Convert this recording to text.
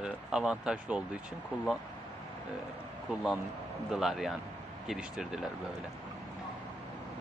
Avantajlı olduğu için kullandılar yani. Geliştirdiler böyle.